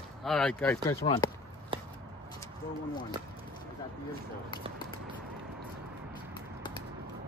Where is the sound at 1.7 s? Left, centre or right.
Centre.